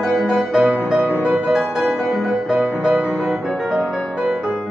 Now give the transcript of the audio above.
(no speech)